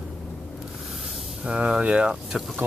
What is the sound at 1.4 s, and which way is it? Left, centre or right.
Speech, right.